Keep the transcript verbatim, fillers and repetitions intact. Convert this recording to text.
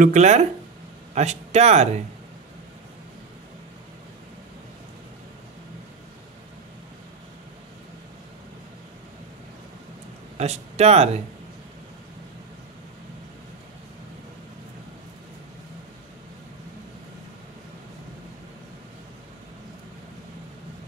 Blue colour star. Star.